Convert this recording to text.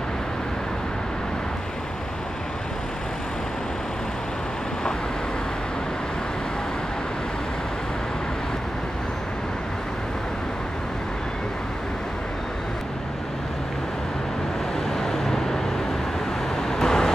(no speech)